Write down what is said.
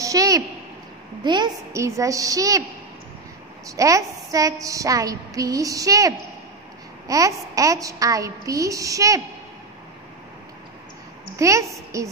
Ship. This is a ship. S-H-I-P, ship. S-H-I-P, ship. This is